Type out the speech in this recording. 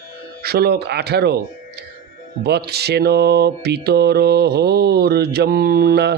শ্লোক 18। বৎসেন পিতরোর্যম্না।